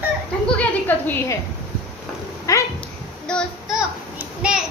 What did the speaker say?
तुमको क्या दिक्कत हुई है? हैं? दोस्तों, जिसमें।